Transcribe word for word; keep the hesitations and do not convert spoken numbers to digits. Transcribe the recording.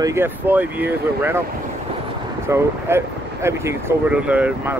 You get five years with Renault, so everything is covered under.